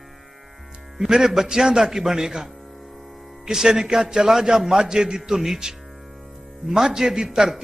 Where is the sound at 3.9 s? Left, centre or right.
Right.